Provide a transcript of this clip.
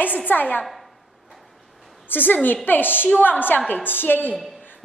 是在呀，只是你被虚妄相给牵引。